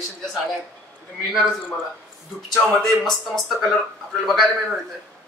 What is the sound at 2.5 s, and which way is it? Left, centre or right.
Speech, centre.